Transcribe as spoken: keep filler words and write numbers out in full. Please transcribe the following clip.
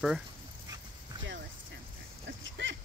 Jealous temper.